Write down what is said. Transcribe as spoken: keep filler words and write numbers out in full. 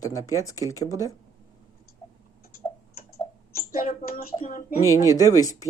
На п'ять скільки буде? чотири помножити на п'ять. Ні, ні, дивись,